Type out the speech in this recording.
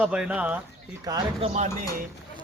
పైన ఈ కార్యక్రమాన్ని.